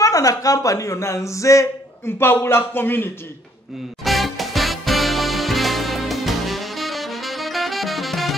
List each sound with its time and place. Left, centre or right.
0.0 s speech: left
4.0 s music: centre